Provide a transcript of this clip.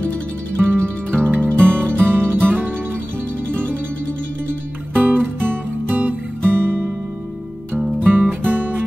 (no speech)